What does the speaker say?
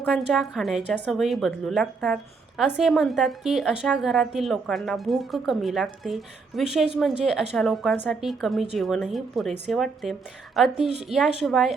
लोकांच्या खाण्याच्या सवयी बदलू लागतात. असे म्हणतात की अशा घरातील लोकांना भूक कमी लागते. विशेष म्हणजे अशा लोकांसाठी कमी जेवणही पुरेसे वाटते. याशिवाय.